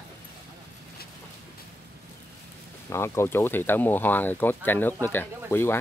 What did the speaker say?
Đó, cô chú thì tới mua hoa có chai nước nữa kìa, quý quá.